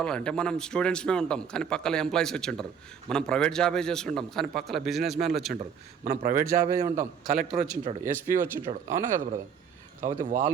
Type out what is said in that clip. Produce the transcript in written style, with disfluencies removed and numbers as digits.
అంటే మనం స్టూడెంట్స్మే ఉంటాం, కానీ పక్కన ఎంప్లాయీస్ వచ్చి ఉంటారు. మనం ప్రైవేట్ జాబే చేస్తుంటాం, కానీ పక్కన బిజినెస్ మ్యాన్లు వచ్చి ఉంటారు. మనం ప్రైవేట్ జాబే ఉంటాం, కలెక్టర్ వచ్చి ఉంటాడు, ఎస్పీ వచ్చి ఉంటాడు. అవునా కదా బ్రదర్? కాబట్టి వాళ్ళు.